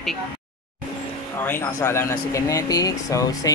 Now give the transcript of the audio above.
Okay, nakasalang na si Kinetic. So, same.